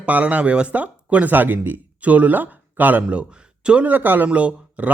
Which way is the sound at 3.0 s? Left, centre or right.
Centre.